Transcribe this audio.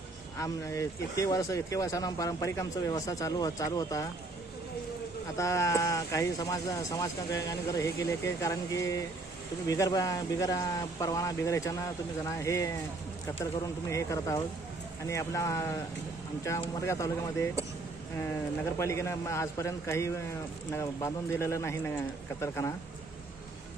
इतके वर्षांना पारंपरिक आमचा व्यवस्था चालू होता. आता काही समाज आणि जर हे केले की, कारण की तुम्ही बिगर बिगर परवाना, बिगर ह्याच्यानं तुम्ही जना हे कत्तल करून तुम्ही हे करत आहोत. आणि आपल्या आमच्या उमरगा तालुक्यामध्ये नगरपालिकेनं आजपर्यंत काही बांधून दिलेलं नाही कत्तलखाना.